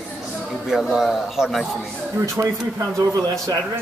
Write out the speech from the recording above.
It'll be a hard night for me. You were 23 pounds over last Saturday.